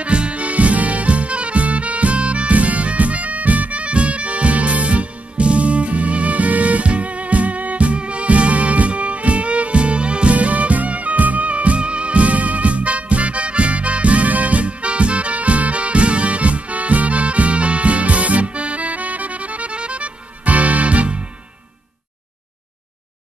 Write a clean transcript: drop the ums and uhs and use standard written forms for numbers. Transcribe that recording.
(no speech)